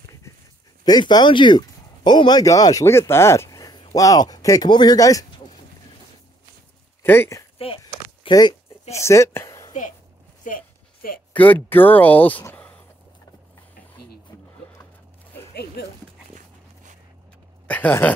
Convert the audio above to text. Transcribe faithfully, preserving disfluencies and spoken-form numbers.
They found you. Oh my gosh, look at that. Wow. Okay, come over here, guys. Okay. Sit. Okay. Sit. Sit. Sit. Sit. Good girls. Hey, hey, Will.